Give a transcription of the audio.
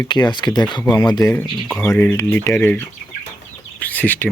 আজকে দেখাবো আমাদের ঘরের লিটারের সিস্টেম।